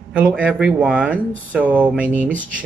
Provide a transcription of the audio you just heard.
Hello everyone. So my name is